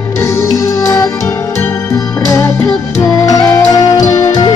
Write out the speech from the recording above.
รัก ประทับใจ